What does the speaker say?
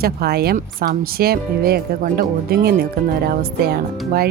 ഭയം, സംശയം ഇവയൊക്കെ കൊണ്ട് ഒതുങ്ങി നിൽക്കുന്ന ഒരവസ്ഥയാണ്.